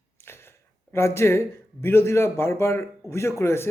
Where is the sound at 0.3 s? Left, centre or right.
Left.